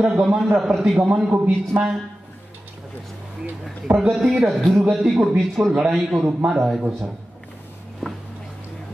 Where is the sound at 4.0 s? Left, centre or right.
Centre.